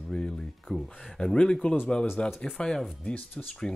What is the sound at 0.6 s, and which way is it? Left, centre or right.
Speech, centre.